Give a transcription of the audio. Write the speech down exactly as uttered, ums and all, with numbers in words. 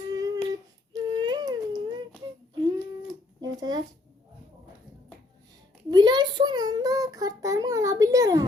Evet evet. Bilal, son anda kartlarımı alabilirim.